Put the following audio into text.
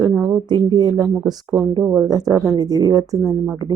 ನಾವು ತಿಂಡಿ ಎಲ್ಲ ಮುಗಿಸ್ಕೊಂಡು ಹೊಲ್ದ ಹತ್ರ ಬಂದಿದ್ದೀವಿ. ಇವತ್ತು ನನ್ನ ಮಗನಿಗೆ.